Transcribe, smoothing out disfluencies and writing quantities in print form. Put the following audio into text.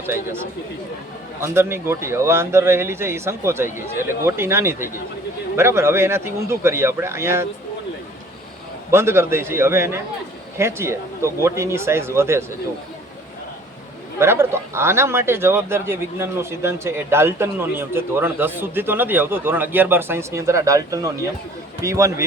સંકોચાઈ જશે. અંદરની ગોટી, હવા અંદર રહેલી છે, એ સંકોચાઈ ગઈ છે, એટલે ગોટી નાની થઈ ગઈ છે, બરાબર? હવે એનાથી ઊંધું કરીએ આપણે, અહીંયા બંધ કરી દઈએ છીએ. હવે એને ખેંચીએ તો ગોટીની સાઇઝ વધે છે, જો, બરાબર? તો આના માટે જવાબદાર જે વિજ્ઞાનનો સિદ્ધાંત છે એ ડાલ્ટનનો નિયમ છે. ધોરણ 10 સુધી તો નથી આવતો, ધોરણ 11-12 સાયન્સની અંદર આ ડાલ્ટનનો નિયમ P1 V.